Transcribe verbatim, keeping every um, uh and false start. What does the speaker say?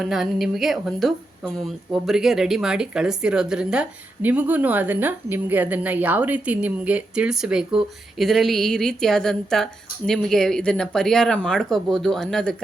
ನಾನು ನಿಮಗೆ ಒಂದು ಒಬ್ಬರಿಗೆ ರೆಡಿ ಮಾಡಿ ಕಳಿಸ್ತಿರೋದ್ರಿಂದ ನಿಮಗೂ ಅದನ್ನು ನಿಮಗೆ ಅದನ್ನು ಯಾವ ರೀತಿ ನಿಮಗೆ ತಿಳಿಸ್ಬೇಕು, ಇದರಲ್ಲಿ ಈ ರೀತಿಯಾದಂಥ ನಿಮಗೆ ಇದನ್ನು ಪರಿಹಾರ ಮಾಡ್ಕೋಬೋದು ಅನ್ನೋದಕ್ಕೆ.